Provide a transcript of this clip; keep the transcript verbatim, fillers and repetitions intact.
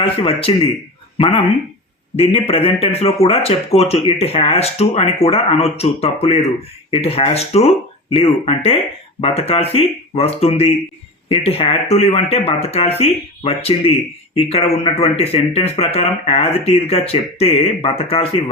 వచ్చింది. మనం దీన్ని ప్రజెంట్ టెన్స్లో కూడా చెప్పుకోవచ్చు. It has to అని కూడా అనొచ్చు, తప్పులేదు. It has to live అంటే బతకాల్సి వస్తుంది. It had to live అంటే బతకాల్సి వచ్చింది. ఇక్కడ ఉన్నటువంటి సెంటెన్స్ ప్రకారం యాజ్ it ఈజ్గా చెప్తే బతకాల్సి.